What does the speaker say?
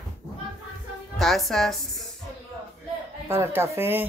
Tazas para el café.